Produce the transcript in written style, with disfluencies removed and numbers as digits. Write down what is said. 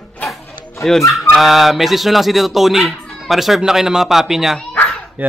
Ayun, message nyo lang si Tito Tony. Pa-reserve na kayo ng mga papi niya.